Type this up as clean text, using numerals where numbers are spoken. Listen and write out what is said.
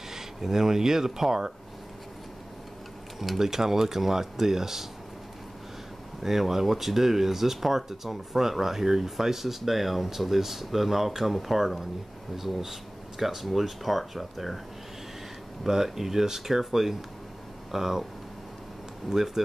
And then when you get it apart, it'll be kind of looking like this. Anyway, what you do is this part that's on the front right here, you face this down so this doesn't all come apart on you. These little, it's got some loose parts right there. But you just carefully lift this.